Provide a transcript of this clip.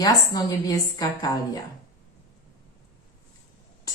Jasno-niebieska kalia.